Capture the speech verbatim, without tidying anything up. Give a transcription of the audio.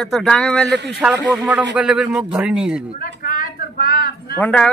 তো ডাঙে মারলে তুই শালা পোস্টমর্টম করলে ফির মুখ ধরে নিয়ে যাবি। কোনটা?